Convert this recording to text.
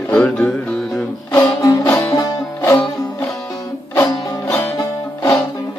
Öldürürüm.